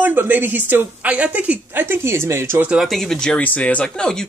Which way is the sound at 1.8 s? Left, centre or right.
Right.